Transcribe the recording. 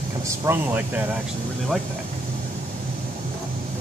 Kind of sprung like that. I actually really like that.